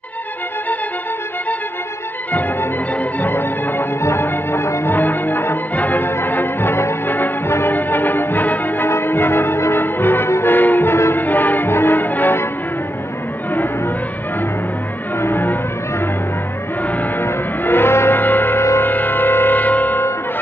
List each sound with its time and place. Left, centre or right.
3.2 s music: left
11.2 s change ringing: left
15.2 s a sound: left
17.2 s music: left
18.6 s music: left
18.9 s music: left